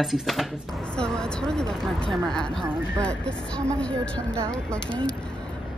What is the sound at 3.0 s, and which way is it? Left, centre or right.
Speech, left.